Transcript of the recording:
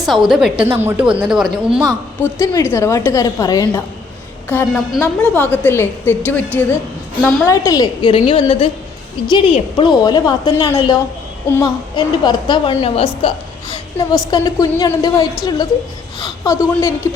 സൗദ പെട്ടെന്ന് അങ്ങോട്ട് വന്നിട്ട് പറഞ്ഞു, ഉമ്മ പുത്തൻ വീട് തറവാട്ടുകാരെ പറയണ്ട, കാരണം നമ്മളെ ഭാഗത്തല്ലേ തെറ്റുപറ്റിയത്, നമ്മളായിട്ടല്ലേ ഇറങ്ങി വന്നത്. ഇജ്ജടി എപ്പോഴും ഓല ഭാഗത്തന്നെയാണല്ലോ. ഉമ്മ, എന്റെ ഭർത്താവാണ് നവാസ്ക, നവാസ്കാന്റെ കുഞ്ഞാണ് എന്റെ വയറ്റിലുള്ളത്, അതുകൊണ്ട് എനിക്ക്